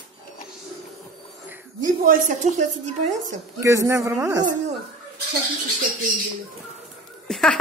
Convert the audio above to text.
Не бойся, тут не боялся? Gözündən vurmaz. Yox, yox. Çəkmiş işlətdiyim belə.